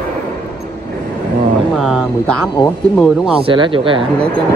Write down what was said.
Bấm 18, ủa 90 đúng không? Select vô cái hả? Select.